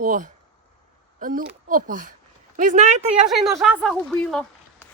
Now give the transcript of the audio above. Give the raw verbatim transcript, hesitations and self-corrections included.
О, а ну, опа. Ви знаєте, я вже й ножа загубила.